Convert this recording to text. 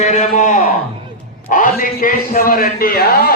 పేరేమో ఆదికేశవరెడ్డి.